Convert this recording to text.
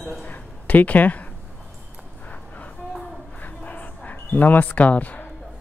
ठीक है, नमस्कार।